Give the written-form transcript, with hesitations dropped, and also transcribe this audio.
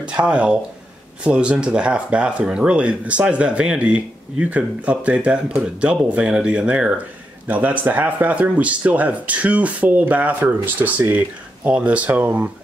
Tile flows into the half bathroom, and really, besides that vanity, you could update that and put a double vanity in there. Now that's the half bathroom. We still have two full bathrooms to see on this home.